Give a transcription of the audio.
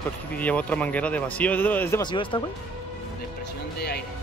Aquí lleva otra manguera de vacío. ¿Es de vacío esta, güey? De presión de aire.